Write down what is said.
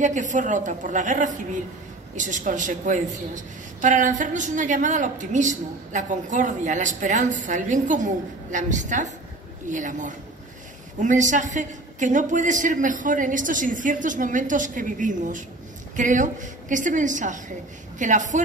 Que fue rota por la guerra civil y sus consecuencias, para lanzarnos una llamada al optimismo, la concordia, la esperanza, el bien común, la amistad y el amor. Un mensaje que no puede ser mejor en estos inciertos momentos que vivimos. Creo que este mensaje, que la fuerza